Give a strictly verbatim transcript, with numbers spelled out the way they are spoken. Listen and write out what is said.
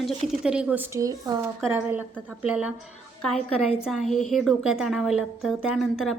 म्हणजे कितीतरी गोष्टी कराव्या लागतात आपल्याला. काय करायचं आहे हे डोक्यात आणावं लागतं. त्यानंतर.